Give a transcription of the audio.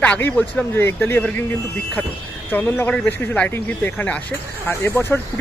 আগেই বলছিলাম যে একডালিয়া এভারগ্রিন কিন্তু বিখ্যাত, চন্দননগরের বেশ কিছু লাইটিং কিন্তু এখানে আসে। আর এবছর 20